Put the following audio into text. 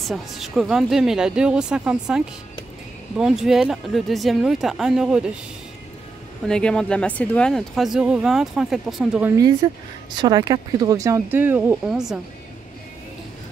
Jusqu'au 22 mai, là, 2,55 €. Bonduelle, le deuxième lot est à 1,02 €. On a également de la Macédoine, 3,20 €, 34% de remise. Sur la carte, prix de revient 2,11 €.